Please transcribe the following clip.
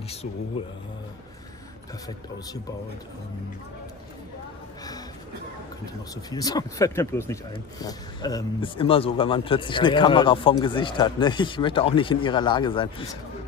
Nicht so perfekt ausgebaut. Könnte noch so viel sagen, fällt mir bloß nicht ein. Ja. Ist immer so, wenn man plötzlich eine Kamera vorm Gesicht hat. Ne? Ich möchte auch nicht in Ihrer Lage sein.